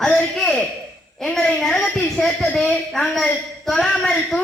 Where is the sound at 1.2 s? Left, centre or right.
Centre.